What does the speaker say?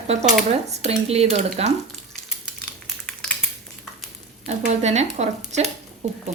Pepper powder sprinkle ചെയ്ത് കൊടുക്കാം. അതുപോലെ തന്നെ കുറച്ച് ഉപ്പും.